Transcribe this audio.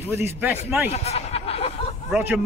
With his best mate, Roger.